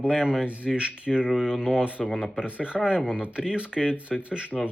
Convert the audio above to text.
Проблеми зі шкірою носа, вона пересихає, вона тріскається, і це ж.